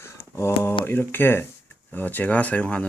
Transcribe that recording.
이렇게 제가 사용하는.